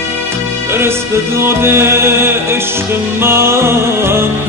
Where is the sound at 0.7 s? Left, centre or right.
Right.